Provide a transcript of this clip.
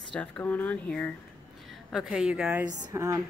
Stuff going on here. Okay, you guys,